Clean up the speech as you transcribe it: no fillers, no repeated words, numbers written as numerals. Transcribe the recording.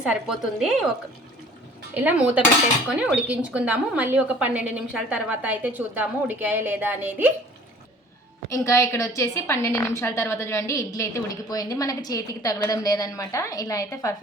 సరిపోతుంది. ఇలా మూత పెట్టేసుకొని ఉడికించుకుందాము. మళ్ళీ ఒక 12 నిమిషాల తర్వాత అయితే చూద్దాము ఉడికాయా లేదా అనేది. ఇంకా ఇక్కడ వచ్చేసి 12 నిమిషాల తర్వాత చూడండి, ఇడ్లీ అయితే ఉడికిపోయింది. మనకి చేతికి తగలడం లేదనమాట. ఇలా అయితే పర్ఫెక్ట్.